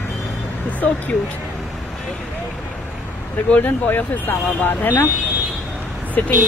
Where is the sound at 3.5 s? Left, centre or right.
Left.